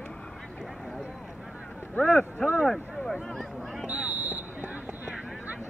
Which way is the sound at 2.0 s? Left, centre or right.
Centre.